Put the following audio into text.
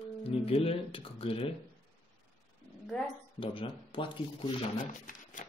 Nie gyle, tylko gry. Grass. Dobrze. Płatki kukurydziane.